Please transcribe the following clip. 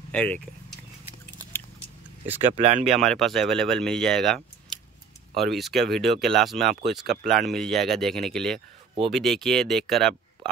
ये देखिए, इसका प्लांट भी हमारे पास अवेलेबल मिल जाएगा और इसके वीडियो के लास्ट में आपको इसका प्लांट मिल जाएगा देखने के लिए, वो भी देखिए। देखकर आप।